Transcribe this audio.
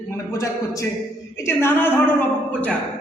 মানে প্রচার করছে। এই যে নানা ধরনের অপপ্রচার।